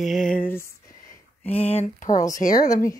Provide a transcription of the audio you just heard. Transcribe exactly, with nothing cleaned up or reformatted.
Is. And Pearl's here. Let me.